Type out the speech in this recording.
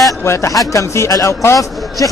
ويتحكم في الأوقاف. شيخ.